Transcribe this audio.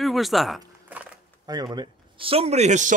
Who was that? Hang on a minute. Somebody has